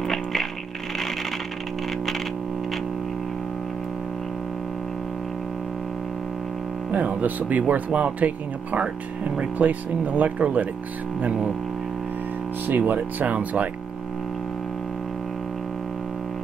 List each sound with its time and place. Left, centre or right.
0.1 s music: centre
6.9 s speech: right
12.6 s speech: right